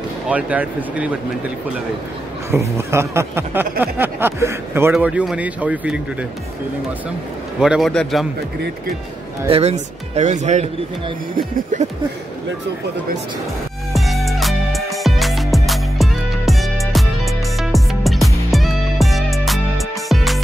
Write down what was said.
All tired physically but mentally full awake. What about you, Manish? How are you feeling today? Feeling awesome. What about the drum? A great kit. Evans head. Everything I need. Let's hope for the best.